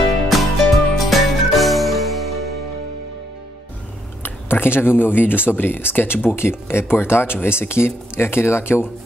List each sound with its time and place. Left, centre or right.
0.3 s music: centre
4.2 s speech: left
7.4 s speech: left